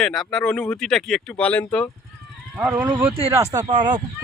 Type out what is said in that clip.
আপনার অনুভূতিটা কি একটু বলেন তো? আর অনুভূতি, রাস্তা পার হওয়া খুব।